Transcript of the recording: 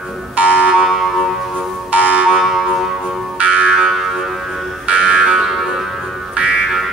(no speech)